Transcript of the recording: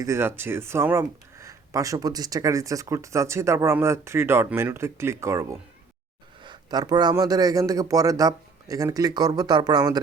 দিতে যাচ্ছি। সো আমরা 525 টাকা রিচার্জ করতে চাচ্ছি। তারপর আমরা থ্রি ডট মেনুতে ক্লিক করব। তারপর আমাদের এখান থেকে পরের ধাপ এখানে ক্লিক করব। তারপর আমাদের।